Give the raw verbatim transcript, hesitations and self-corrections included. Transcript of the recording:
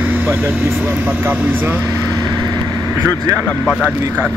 Pandan de fwa m pat ka prezan. Jodi a la m pa ta dwe ka.